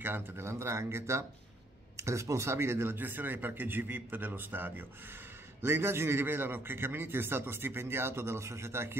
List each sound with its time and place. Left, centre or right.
0.0 s a man's voice: right